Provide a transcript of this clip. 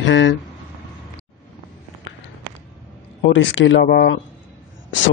हैं। और इसके अलावा।